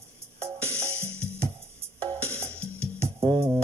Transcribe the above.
(no speech)